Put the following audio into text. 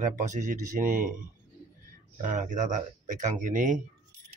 Ada posisi di sini. Nah, kita pegang gini.